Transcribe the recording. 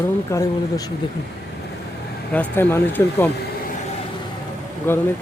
গরম কারে বলে দর্শক দেখুন, রাস্তায় মানুষজন কম, গরমের।